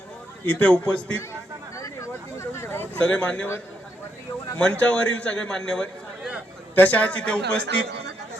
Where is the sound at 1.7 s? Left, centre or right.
Left.